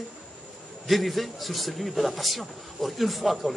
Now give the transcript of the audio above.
Dériver sur celui de la passion. Or, une fois qu'on